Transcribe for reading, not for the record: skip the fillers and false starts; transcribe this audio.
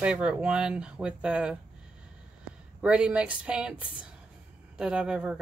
Favorite one with the ready mixed paints that I've ever